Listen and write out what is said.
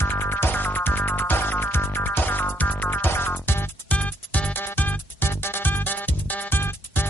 (no speech)